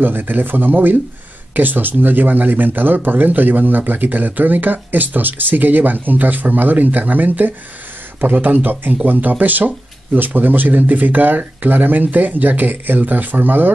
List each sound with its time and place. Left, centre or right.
0.0 s speech: right